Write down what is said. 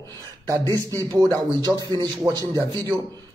That these people that we just finished watching their video.